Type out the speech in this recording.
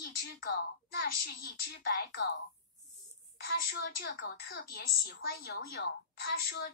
一只狗，那是一只白狗。他说这狗特别喜欢游泳。他说。